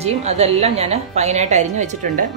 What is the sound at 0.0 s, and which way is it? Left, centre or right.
A woman's voice, centre.